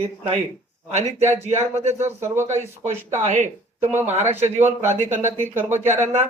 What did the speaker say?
देत नाही. आणि त्या GR मध्ये जर सर्व काही स्पष्ट आहे, तर मग महाराष्ट्र जीवन प्राधिकरणातील कर्मचाऱ्यांना.